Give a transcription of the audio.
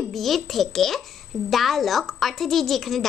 B থেকে dialogue, অর্থাৎ এই যে এখানে।